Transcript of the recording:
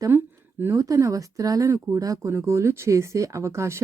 నూతన వస్త్రాలను కూడా కొనుగోలు చేసే అవకాశం.